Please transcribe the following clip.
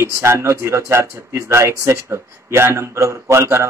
9604361061 या नंबरवर कॉल करा.